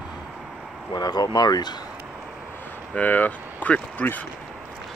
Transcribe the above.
When I got married. Quick brief.